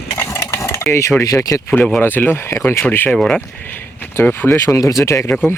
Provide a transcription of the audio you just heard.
এই সরিষার ক্ষেত ফুলে ভরা ছিল, এখন সরিষায় ভরা। তবে ফুলের সৌন্দর্যটা একরকম।